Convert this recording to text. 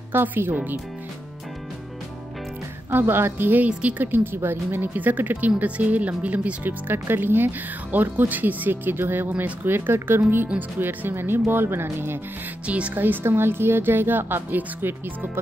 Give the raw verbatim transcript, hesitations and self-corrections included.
काफ़ी होगी। अब आती है इसकी कटिंग की बारी। मैंने पिज़्ज़ा कटर की मदद से लंबी लंबी स्ट्रिप्स कट कर ली हैं और कुछ हिस्से के जो है वो मैं स्क्वायर कट करूँगी। उन स्क्वायर से मैंने बॉल बनाने हैं। चीज़ का इस्तेमाल किया जाएगा। आप एक स्क्वायर पीस को।